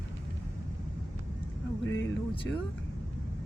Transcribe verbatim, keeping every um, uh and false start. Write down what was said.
Lovely Rose.